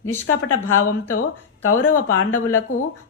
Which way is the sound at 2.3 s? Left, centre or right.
Centre.